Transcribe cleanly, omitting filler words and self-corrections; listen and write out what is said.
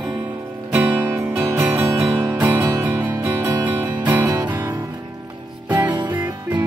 Especially.